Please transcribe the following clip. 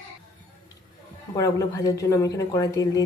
বড়াগুলো ভাজার জন্য আমি এখানে কড়াই তেল দিয়ে।